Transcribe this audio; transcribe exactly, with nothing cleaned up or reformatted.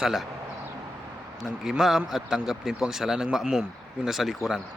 Sala ng imam at tanggap din po ang sala ng ma'mum, yung nasa likuran.